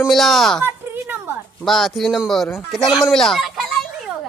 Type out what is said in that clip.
मिला? 3 नंबर। बा 3 नंबर। कितना नंबर मिला? खेला ही नहीं होगा।